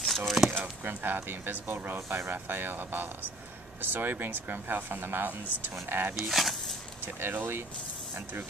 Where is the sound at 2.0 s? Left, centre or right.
Right.